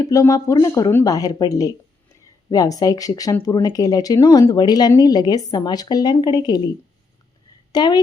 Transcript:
Diploma पूर्ण करून बाहेर पडले. व्यावसायिक शिक्षण पूर्ण केल्याची नोंद वडिलांनी लगेच समाज कल्याणकडे केली. त्यावेळी.